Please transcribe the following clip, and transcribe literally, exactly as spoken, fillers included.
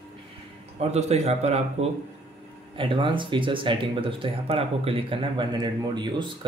और दोस्तों यहाँ पर आपको advance feature setting पर दोस्तों यहाँ पर आपको क्लिक करना है one hundred mode use.